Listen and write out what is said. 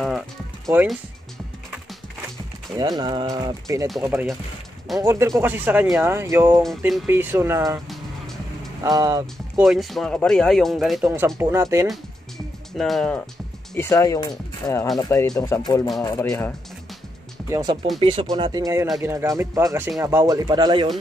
Coins. Ayan, pin ito kabarya. Ang order ko kasi sa kanya, yung 10 piso na coins mga kabarya, yung ganitong 10 natin na isa, yung hanap tayo ditong sample mga kabarya ha. Yung 10 piso po natin ngayon na ginagamit pa kasi nga bawal ipadala yon.